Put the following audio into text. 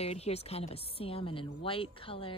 Here's kind of a salmon and white color.